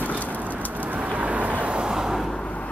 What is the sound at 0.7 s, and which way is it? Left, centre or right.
Vehicle, right.